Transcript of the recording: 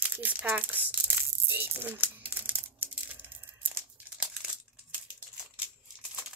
These packs.